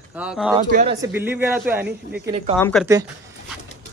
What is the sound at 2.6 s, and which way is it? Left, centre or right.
Speech, centre.